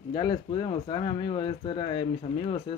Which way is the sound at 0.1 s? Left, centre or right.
Centre.